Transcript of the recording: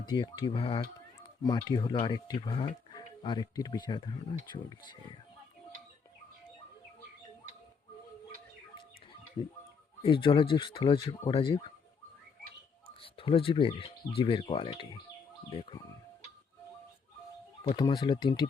একটি ভাগ, মাটি হলো আরেকটি ভাগ, আরেকটির বিচার ধারণা চলছে। এই জলজীব, স্থলজীব, ওরাজীব, স্থলজীবের জীবের কোয়ালিটি দেখুন। প্রথম আসলে তিনটি।